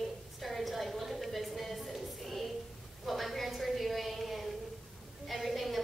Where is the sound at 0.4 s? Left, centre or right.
Centre.